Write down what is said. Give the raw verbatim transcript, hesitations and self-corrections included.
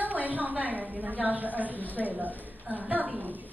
身为创办人，云门教室二十岁了，嗯，到底？